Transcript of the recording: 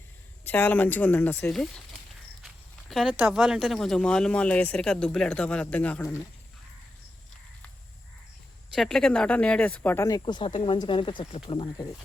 చాలా మంచిగా ఉందండి అసలు ఇది. కానీ తవ్వాలంటేనే కొంచెం మాలు మాలు అయ్యేసరికి ఆ దుబ్బులు ఎడ తవ్వాలి అర్థం కాకుండా ఉన్నాయి. చెట్ల కింద ఆట నీడేసిపోవటాన్ని ఎక్కువ శాతం మంచిగా కనిపించట్లేదు ఇప్పుడు మనకి ఇది.